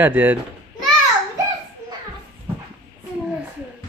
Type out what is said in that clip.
I did. No, that's not.